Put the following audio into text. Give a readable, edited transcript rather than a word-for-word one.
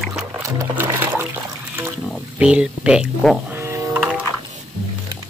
Mobil beko.